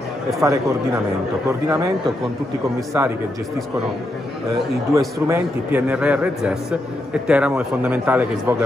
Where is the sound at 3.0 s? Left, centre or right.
Centre.